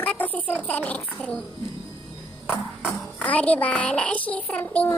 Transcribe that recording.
Ato si sulod sa MX3. Oh, di ba? Naa siya something.